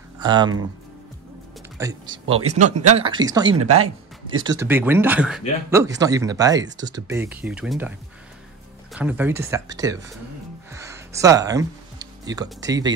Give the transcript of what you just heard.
Well, it's not, no, actually, it's not even a bay. It's just a big window. Yeah. Look, it's not even a bay. It's just a big, huge window. Kind of very deceptive. So, you've got the TV.